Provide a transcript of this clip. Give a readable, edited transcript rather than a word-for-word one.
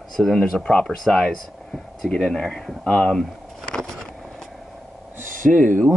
So then there's a proper size to get in there. So